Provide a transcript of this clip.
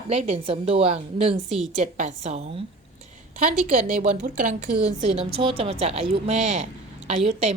เลขเด่นเสริมดวง 14782 ท่านที่เกิดในวันพุธกลางคืน สื่อนำโชคจะมาจากอายุแม่ อายุเต็ม